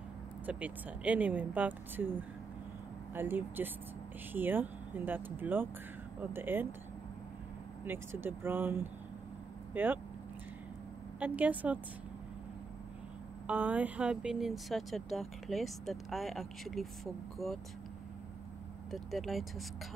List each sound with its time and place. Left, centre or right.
0.5 s speech: centre
7.8 s speech: centre
11.1 s speech: centre
13.5 s speech: centre
18.9 s speech: centre